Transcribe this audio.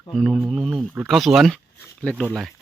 นู่นนู่นนู่นนู่นรถเข้าสวน เรียกรถอะไร